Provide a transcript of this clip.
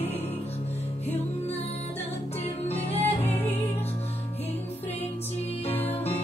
Eu nada temerei, em frente eu.